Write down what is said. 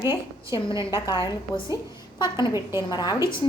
అలాగే చెంబు నిండా కాయలు పోసి పక్కన పెట్టాను. మరి ఆవిడ ఇచ్చిన.